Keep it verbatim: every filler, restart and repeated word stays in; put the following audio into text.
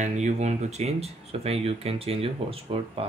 And you want to change, so friend, you can change your hotspot password.